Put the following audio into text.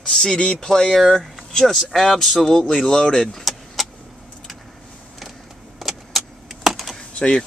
CD player, just absolutely loaded. So your